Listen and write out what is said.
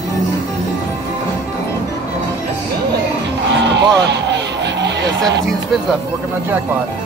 That's good. So far, we got 17 spins left. Working on jackpot.